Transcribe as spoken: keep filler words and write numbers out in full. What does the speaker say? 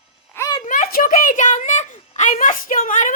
Evet, maç çok heyecanlı. Ay maç diyorum, araba.